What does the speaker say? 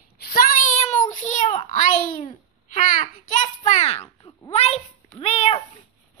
Some animals here I have just found. Right there.